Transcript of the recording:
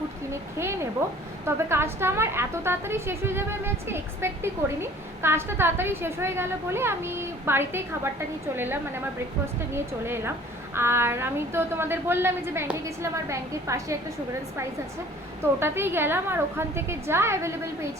কিনে খেয়ে নেব। তবে কাজটা আমার এত তাড়াতাড়ি শেষ হয়ে যাবে আমি আজকে এক্সপেক্টই করিনি। কাজটা তাড়াতাড়ি শেষ হয়ে গেল বলে আমি বাড়িতেই খাবারটা নিয়ে চলে এলাম, মানে আমার ব্রেকফাস্টটা নিয়ে চলে এলাম। আর আমি তো তোমাদের বললামই যে ব্যাংকে গেছিলাম, আর ব্যাংকের পাশে একটা sugar and spice আছে, তো ওটাতেই গেলাম। আর ওখান থেকে যা অ্যাভেলেবেল পেয়েছি।